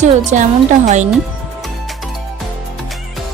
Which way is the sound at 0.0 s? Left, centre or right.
Right.